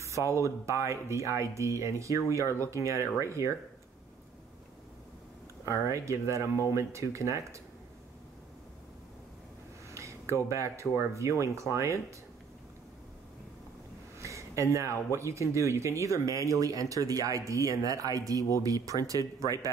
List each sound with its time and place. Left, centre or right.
0.2 s speech: right
5.7 s speech: right
9.8 s speech: right
14.2 s a sound: right
15.1 s speech: right